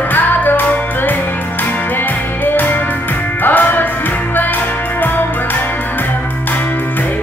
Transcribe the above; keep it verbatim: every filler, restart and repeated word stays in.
I don't think you can, 'cause you ain't woman enough to take.